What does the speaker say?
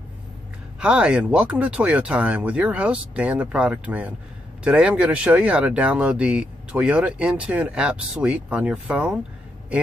Hi, and welcome to Toyotime with your host, Dan the Product Man. Today I'm going to show you how to download the Toyota Entune app suite on your phone.